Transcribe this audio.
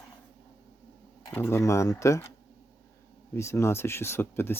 Елементи 18650.